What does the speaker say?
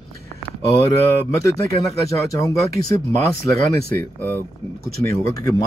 और मैं तो इतना ही कहना चाहूँगा कि सिर्फ मास्क लगाने से कुछ नहीं होगा, क्योंकि।